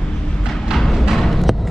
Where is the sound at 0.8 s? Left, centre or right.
Centre.